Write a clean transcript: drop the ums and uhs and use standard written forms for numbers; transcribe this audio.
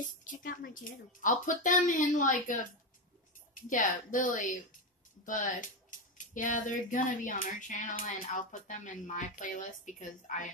Just check out my channel. I'll put them in like a, yeah, Lily, but yeah, they're gonna be on our channel, and I'll put them in my playlist because I